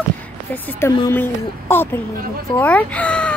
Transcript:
This is the moment you've all been waiting for.